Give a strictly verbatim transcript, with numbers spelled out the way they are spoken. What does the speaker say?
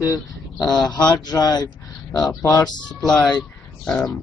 uh, hard drive, uh, power supply, um,